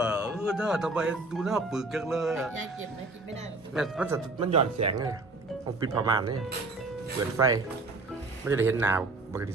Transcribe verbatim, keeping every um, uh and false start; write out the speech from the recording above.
เออหน้าทำไมดูหน้าปึกจังเลยอะ ยายเก็บนะกินไม่ได้หรอก เนี่ยมันจะมันหย่อนแสงไงต้องปิดผ้าม่านเนี่ยเปิดไฟ มันจะได้เห็นหน้าบางที